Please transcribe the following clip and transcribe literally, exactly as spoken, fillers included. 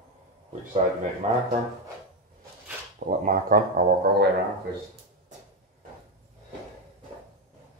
Which side you make your mark on. Put that mark on. I'll walk all the way around because.